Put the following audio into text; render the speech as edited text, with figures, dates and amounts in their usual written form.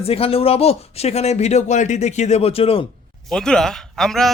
যেখানে উড়াবো সেখানে video quality দেখিয়ে দেবো। চলুন বন্ধুরা, আমরা